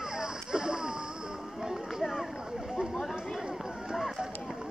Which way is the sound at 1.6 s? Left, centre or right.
Centre.